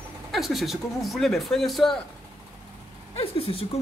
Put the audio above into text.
Est-ce que c'est ce que vous voulez, mes frères et sœurs? Est-ce que c'est ce que